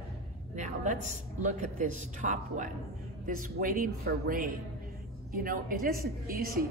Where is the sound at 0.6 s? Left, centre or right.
Right.